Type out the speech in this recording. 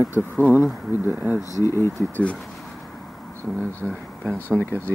The phone with the FZ82. So there's a Panasonic FZ.